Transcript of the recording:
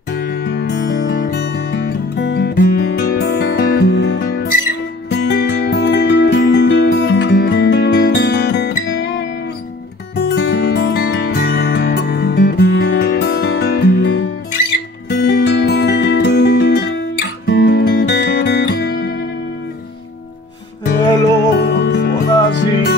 Θέλω, φωνάζει.